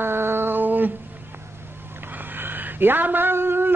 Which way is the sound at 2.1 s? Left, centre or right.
Right.